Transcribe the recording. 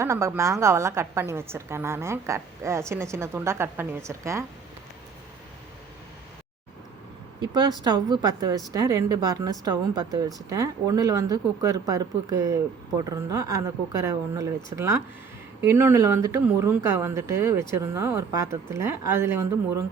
நம்ம மாங்காவெல்லாம் கட் பண்ணி வச்சுருக்கேன். நான் சின்ன சின்ன துண்டாக கட் பண்ணி வச்சுருக்கேன். இப்போ ஸ்டவ்வு பற்ற வச்சுட்டேன். 2 பர்னர் ஸ்டவ்வும் பற்ற வச்சுட்டேன். ஒன்றில் வந்து குக்கர் பருப்புக்கு போட்டிருந்தோம், அந்த குக்கரை ஒன்றில் வச்சிடலாம். இன்னொன்றில் வந்துட்டு முருங்கைக்காய் வந்துட்டு வச்சுருந்தோம் ஒரு பாத்திரத்தில். அதில் வந்து.